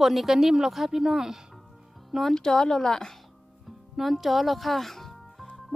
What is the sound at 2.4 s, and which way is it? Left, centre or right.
Speech, centre.